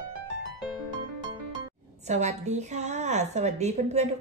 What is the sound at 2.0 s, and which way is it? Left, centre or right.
A woman's voice, right.